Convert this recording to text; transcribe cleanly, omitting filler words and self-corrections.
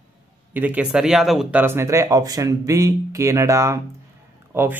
ಇದಕ್ಕೆ ಸರಿಯಾದ ಉತ್ತರ ಸ್ನೇಹಿತರೆ, option B Canada.